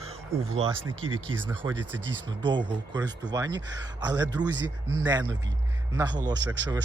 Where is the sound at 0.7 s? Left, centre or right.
Right.